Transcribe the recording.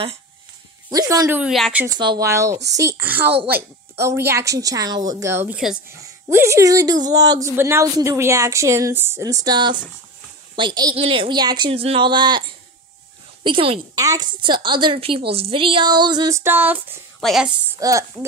We're gonna do reactions for a while. See how, like, a reaction channel would go, because we usually do vlogs, but now we can do reactions and stuff. Like 8-minute reactions and all that. We can react to other people's videos and stuff. Like,